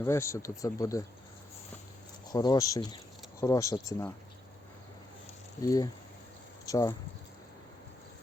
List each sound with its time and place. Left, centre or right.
0.0 s speech: centre
2.3 s speech: centre
5.6 s speech: centre